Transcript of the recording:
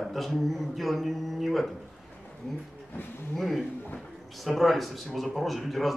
Даже дело не в этом. Мы собрались со всего Запорожья, люди разные.